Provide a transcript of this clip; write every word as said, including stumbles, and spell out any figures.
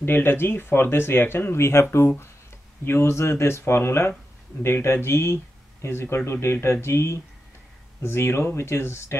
Delta G for this reaction, we have to use this formula, delta G is equal to delta G zero, which is